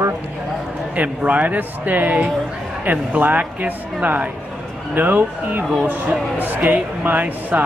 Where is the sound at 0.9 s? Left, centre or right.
Right.